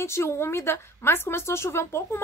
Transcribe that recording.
Úmida, mas começou a chover um pouco.